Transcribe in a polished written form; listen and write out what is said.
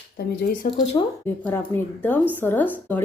તમે જોઈ શકો છો, વેફર આપણી એકદમ સરસ.